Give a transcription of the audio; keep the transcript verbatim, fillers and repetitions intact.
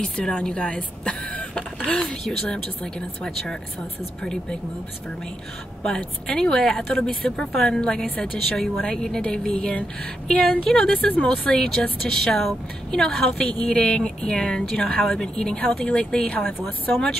Suit on, you guys. Usually I'm just like in a sweatshirt, so this is pretty big moves for me. But anyway, I thought it'd be super fun, like I said, to show you what I eat in a day vegan. And you know, this is mostly just to show, you know, healthy eating and, you know, how I've been eating healthy lately, how I've lost so much